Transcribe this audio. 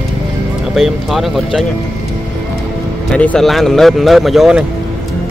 ដល់ពេលខ្ញុំថតហ្នឹងរត់ចេញហើយនេះសិតឡានទំនើបទំនើបមកយកនេះ។